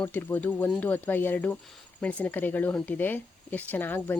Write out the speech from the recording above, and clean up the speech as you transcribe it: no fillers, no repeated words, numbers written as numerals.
ನೋಡ್ತಿರ್ಬೋದು, ಒಂದು ಅಥವಾ ಎರಡು ಮೆಣಸಿನ ಕರೆಗಳು ಹೊಂಟಿದೆ. ಎಷ್ಟು ಚೆನ್ನಾಗಿ ಬಂದಿದೆ.